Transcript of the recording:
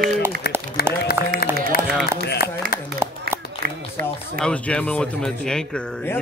Will be representing the Washington Blues Society and the South Sound I was jamming with them at the Anchor.